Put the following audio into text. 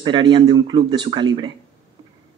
Esperarían de un club de su calibre.